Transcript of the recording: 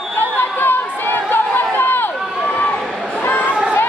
Don't let go, Sam! Don't let go!